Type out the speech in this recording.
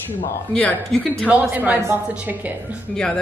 Too much. Yeah, you can tell. Not in my butter chicken. Yeah,